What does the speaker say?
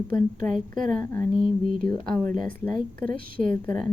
पण ट्राय करा आणि व्हिडिओ आवडल्यास लाईक करा, शेअर करा.